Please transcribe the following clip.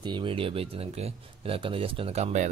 ഈ വീഡിയോ ഉപയോഗിച്ച് നിങ്ങൾക്ക് ഇതൊക്കെ ഒന്ന് ജസ്റ്റ് ഒന്ന് കമ്പയർ.